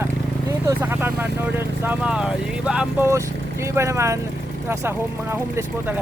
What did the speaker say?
Dito sa Catarman, Northern Samar. Yung iba ambush, yung iba naman nasa home, mga homeless po talaga.